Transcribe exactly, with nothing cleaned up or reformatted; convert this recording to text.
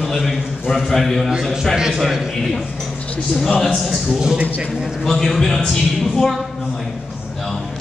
A living, what I'm trying to do, and I was like, I was trying to be a stand-up comedian. She's like, oh, that's, that's cool. Well, have you ever been on T V before? And I'm like, no.